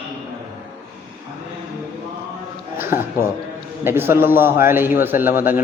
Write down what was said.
അപ്പോൾ നബി സല്ലല്ലാഹു അലൈഹി വസല്ലമ തങ്ങൾ.